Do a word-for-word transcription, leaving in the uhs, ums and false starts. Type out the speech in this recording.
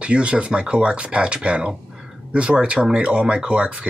to use as my coax patch panel. This is where I terminate all my coax